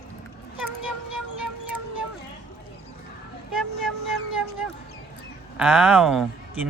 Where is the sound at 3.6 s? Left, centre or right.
Centre.